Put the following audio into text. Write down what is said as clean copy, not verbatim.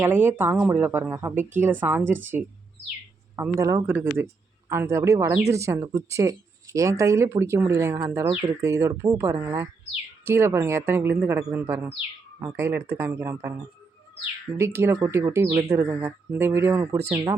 இலையே தாங்க முடியல பாருங்கள், அப்படியே கீழே சாஞ்சிருச்சு, அந்த அளவுக்கு இருக்குது. அந்த அப்படியே வளைஞ்சிருச்சு அந்த குச்சே, என் கையிலே பிடிக்க முடியலைங்க, அந்த அளவுக்கு இருக்குது. இதோட பூ பாருங்களேன், கீழே பாருங்கள் எத்தனை விழுந்து கிடக்குதுன்னு பாருங்கள். நான் கையில் எடுத்து காமிக்கிறேன் பாருங்கள், இப்படி கீழே கொட்டி கொட்டி விழுந்துருதுங்க. இந்த வீடியோ உங்களுக்கு பிடிச்சிருந்தா.